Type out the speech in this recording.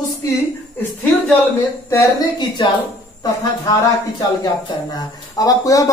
उसकी स्थिर जल में तैरने की चाल तथा धारा की चाल ज्ञात करना है। अब आपको यह